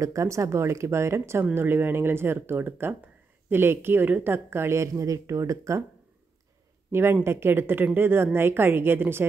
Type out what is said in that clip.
കൊടുക്കാം. സബോളയ്ക്ക് പകരം ചുമന്നുള്ളി വേണമെങ്കിലും ചേർത്ത് കൊടുക്കാം. ഇതിലേക്ക് ഒരു തക്കാളി അരിഞ്ഞത് ഇട്ട് കൊടുക്കാം. ഇനി വെണ്ടയ്ക്ക എടുത്തിട്ടുണ്ട്. ഇത് നന്നായി കഴുകിയതിന് ശേഷം.